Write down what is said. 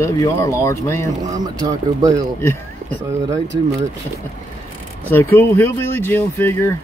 You are a large man. Well, I'm at Taco Bell, so it ain't too much. So cool Hillbilly Jim figure.